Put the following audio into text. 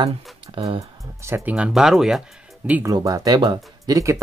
settingan baru ya di global table. Jadi kita